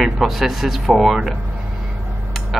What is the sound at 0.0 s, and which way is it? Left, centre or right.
Speech, centre.